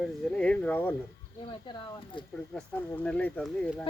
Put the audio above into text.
ఏం రావన్నారు. ఏమైతే రావన్నారు. ఇప్పుడు ప్రస్తుతం 2 నెలలు అవుతుంది.